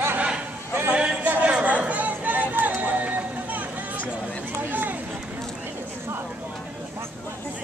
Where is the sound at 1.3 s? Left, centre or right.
Right.